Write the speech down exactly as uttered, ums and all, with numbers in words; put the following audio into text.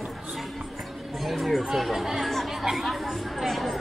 今天又有这个。